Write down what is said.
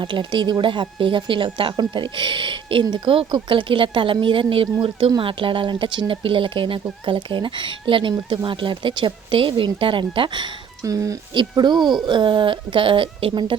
మాట్లాడితే ఇది కూడా హ్యాపీగా ఫీల్ అవుతూ ఉంటుంది. ఎందుకో కుక్కలకి ఇలా తల మీద నిమురుతూ మాట్లాడాలంట, చిన్న పిల్లలకైనా కుక్కలకైనా ఇలా నిమురుతూ మాట్లాడితే చెప్తే వింటారంట. ఇప్పుడు ఏమంటారు?